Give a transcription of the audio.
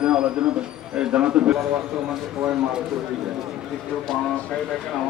আল্লাহ যেন জান্নাতুল ওয়াস্তে ওনাকে সবাই মাফ করে দিবেন। যদি কেউ পাওনা খাই থাকেন।